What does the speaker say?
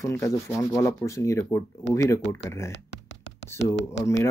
का जो फ्रंट वाला पोर्शन ये रिकॉर्ड, वो भी रिकॉर्ड कर रहा है। सो और मेरा।